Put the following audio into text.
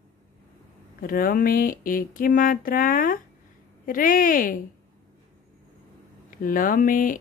र में ए की मात्रा रे, ल में।